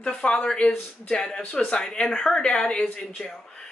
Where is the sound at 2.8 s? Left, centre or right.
Left.